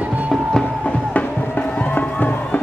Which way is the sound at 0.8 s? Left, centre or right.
Left.